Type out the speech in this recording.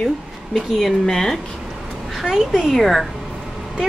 Mickey and Mac. Hi there.